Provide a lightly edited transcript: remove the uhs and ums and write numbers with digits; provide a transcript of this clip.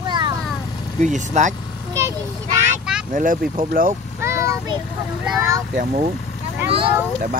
គឺជាស្ដេច នៅលើពិភពលោក ទាំងមូលដែល។